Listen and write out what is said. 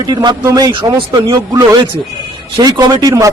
কমিটির মাধ্যমে এই সমস্ত নিয়োগগুলো হয়েছে, সেই কমিটির।